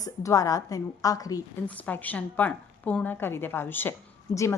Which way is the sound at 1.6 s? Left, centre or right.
Left.